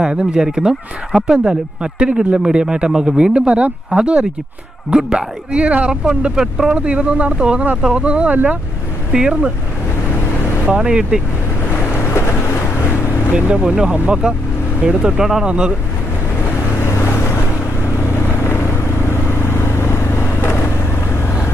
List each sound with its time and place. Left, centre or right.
0.0 s speech: centre
6.0 s speech: centre
9.1 s speech: centre
10.7 s speech: centre
12.1 s vehicle: left
13.3 s speech: right
16.8 s vehicle: left
18.4 s vehicle: left